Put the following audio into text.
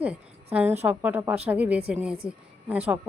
তাই জন্য সব কটা পাট শাকই বেছে নিয়েছি। সব।